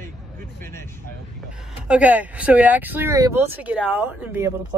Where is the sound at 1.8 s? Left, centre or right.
Centre.